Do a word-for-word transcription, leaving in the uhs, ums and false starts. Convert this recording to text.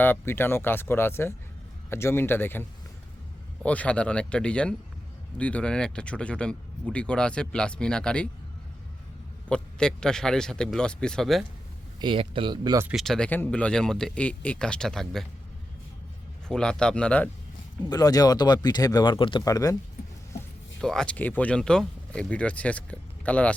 পিটানো কাজ করা আছে। আর জমিনটা দেখেন, অসাধারণ একটা ডিজাইন, দুই ধরনের একটা ছোট ছোট বুটি করা আছে, প্লাস মিনাকারি। প্রত্যেকটা শাড়ির সাথে ব্লাউজ পিস হবে। এই একটা ব্লাউজ পিসটা দেখেন, ব্লাউজের মধ্যে এই এই কাজটা থাকবে। ফুল হাতা আপনারা ব্লাউজে অথবা পিঠে ব্যবহার করতে পারবেন। তো আজকে এই পর্যন্ত, এই ভিডিওর শেষ কালার।